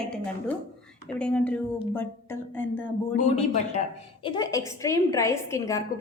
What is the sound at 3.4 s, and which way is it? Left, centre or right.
A woman's voice, left.